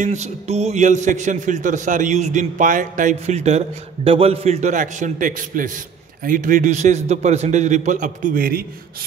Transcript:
Since two L section filters are used in pi type filter, double filter action takes place and it reduces the percentage ripple up to very.